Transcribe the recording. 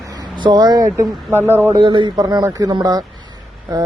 സ്വാഭാവികമായിട്ടും നല്ല റോഡുകൾ ഈ പറഞ്ഞ കണക്ക് നമ്മുടെ